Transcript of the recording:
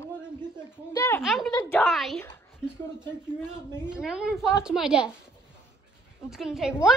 Let him get that close. Then I'm gonna die. He's gonna take you out, man. I'm gonna fall to my death. It's gonna take one.